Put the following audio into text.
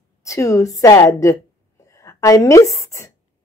Too sad. I missed.